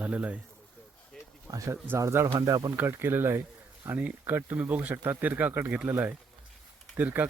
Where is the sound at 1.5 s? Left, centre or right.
Right.